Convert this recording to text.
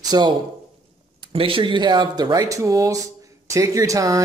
So make sure you have the right tools, take your time.